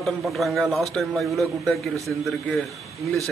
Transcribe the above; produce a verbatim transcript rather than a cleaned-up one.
Attend பண்ணுறாங்க, last டைம்லாம் இவ்வளோ குட் அக்யூரசி இருந்திருக்கு இங்கிலீஷ்.